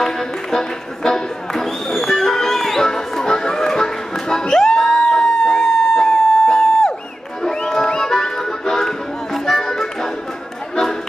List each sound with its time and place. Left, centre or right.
0.0 s a sound: centre
6.0 s siren: centre
7.5 s music: centre